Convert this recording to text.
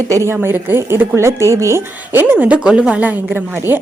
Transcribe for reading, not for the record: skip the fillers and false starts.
தெரியாம இருக்கு, இதுக்குள்ள தேவி என்ன வந்து கொல்லுவாளாங்கிற மாதிரி.